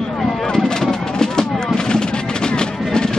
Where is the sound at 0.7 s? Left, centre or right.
Left.